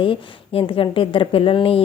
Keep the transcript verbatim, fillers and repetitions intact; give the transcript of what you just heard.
ఎందుకంటే ఇద్దరు పిల్లల్ని.